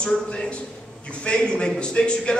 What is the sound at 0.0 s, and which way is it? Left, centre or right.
A man's voice, left.